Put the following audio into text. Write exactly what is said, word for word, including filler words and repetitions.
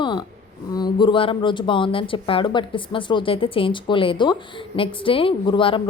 గురువారం రోజు బాగుందని చెప్పాడు. బట్ క్రిస్మస్ రోజు అయితే చేయించుకోలేదు. నెక్స్ట్ డే గురువారం.